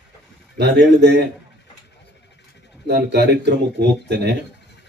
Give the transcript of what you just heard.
ನಾನು ಹೇಳಿದೆ, ನಾನು ಕಾರ್ಯಕ್ರಮಕ್ಕೆ ಹೋಗ್ತೇನೆ.